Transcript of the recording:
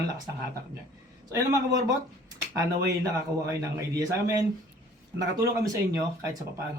Lakas ng hatak niya. So ayun mga kaborbot, naway nakakuha kayo ng idea sa amin. Nakatulong kami sa inyo kahit sa papaano.